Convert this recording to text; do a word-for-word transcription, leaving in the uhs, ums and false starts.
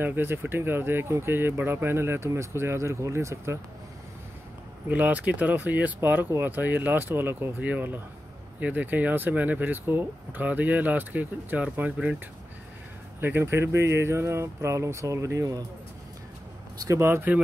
आगे से फिटिंग कर दिया, क्योंकि ये बड़ा पैनल है तो मैं इसको ज़्यादा देर खोल नहीं सकता। ग्लास की तरफ ये स्पार्क हुआ था, ये लास्ट वाला कोफ, ये वाला, ये देखें यहाँ से मैंने फिर इसको उठा दिया है लास्ट के चार पांच प्रिंट, लेकिन फिर भी ये जो है ना प्रॉब्लम सॉल्व नहीं हुआ। उसके बाद फिर।